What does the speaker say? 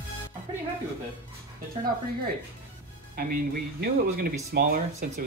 I'm pretty happy with it. It turned out pretty great. I mean, we knew it was gonna be smaller since it